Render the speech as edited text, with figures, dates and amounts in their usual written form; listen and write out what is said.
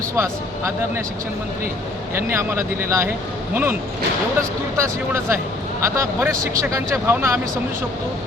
विश्वास आदरणीय शिक्षण मंत्री यांनी आम्हाला दिलेला आहे. म्हणून एवढंच तुर्तास एवढंच आहे. आता बरेच शिक्षकांच्या भावना आम्ही समजू शकतो.